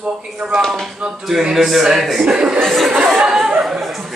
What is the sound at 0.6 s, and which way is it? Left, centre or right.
Speech, centre.